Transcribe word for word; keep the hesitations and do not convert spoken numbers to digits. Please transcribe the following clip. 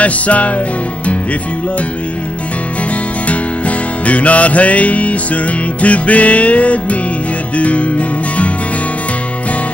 Side if you love me. Do not hasten to bid me adieu.